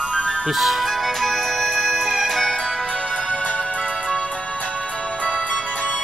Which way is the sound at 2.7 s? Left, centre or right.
Left.